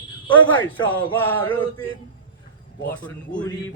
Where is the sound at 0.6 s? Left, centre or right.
Centre.